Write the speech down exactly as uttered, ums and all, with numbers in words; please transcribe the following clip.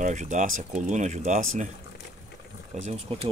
Ajudasse, a coluna ajudasse, né? Fazer uns conteúdos.